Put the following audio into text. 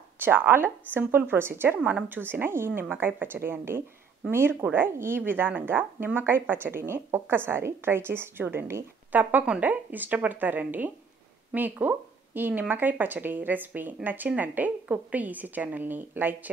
చాలా simple procedure మనం చూసిన ఈ నిమ్మకాయ పచ్చడి అండి. మీరు కూడా ఈ విధానంగా నిమ్మకాయ పచ్చడిని ఒక్కసారి ట్రై చేసి చూడండి, తప్పకుండా ఇష్టపడతారండి. మీకు ఈ నిమ్మకాయ పచ్చడి రెసిపీ నచ్చిందంటే cook to easy ఛానల్ని లైక్.